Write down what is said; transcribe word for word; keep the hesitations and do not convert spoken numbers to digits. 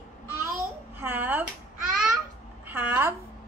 I have I have.